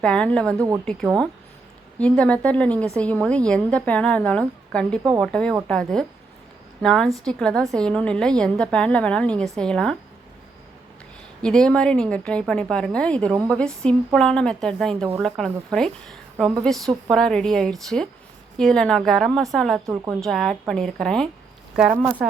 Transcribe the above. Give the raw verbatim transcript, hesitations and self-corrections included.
பேனில் வந்து ஒட்டிக்கும். இந்த மெத்தடில் நீங்கள் செய்யும்போது எந்த பேனாக இருந்தாலும் கண்டிப்பாக ஒட்டவே ஒட்டாது. நான்ஸ்டிக்கில் தான் செய்யணும்னு இல்லை, எந்த பேனில் வேணாலும் நீங்கள் செய்யலாம். இதே மாதிரி நீங்கள் ட்ரை பண்ணி பாருங்கள். இது ரொம்பவே சிம்பிளான மெத்தட் தான். இந்த உருளைக்கிழங்கு ஃப்ரை ரொம்பவே சூப்பராக ரெடி ஆயிடுச்சு. இதில் நான் கரம் மசாலா தூள் கொஞ்சம் ஆட் பண்ணியிருக்கிறேன். கரம் மசாலா.